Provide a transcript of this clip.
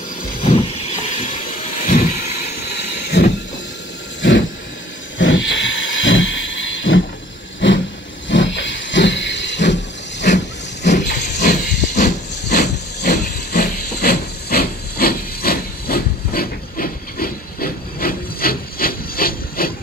(no speech)